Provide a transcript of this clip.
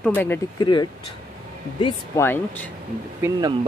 Electromagnetic create this point, pin number.